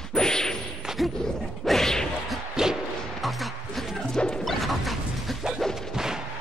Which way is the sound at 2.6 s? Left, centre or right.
Centre.